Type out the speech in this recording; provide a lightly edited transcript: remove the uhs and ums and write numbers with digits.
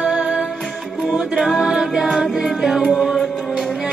Cu drag de atâtea ori tu.